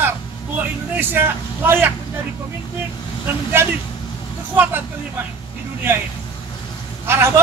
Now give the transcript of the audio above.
Bahwa Indonesia layak menjadi pemimpin dan menjadi kekuatan kelima di dunia ini. Arah.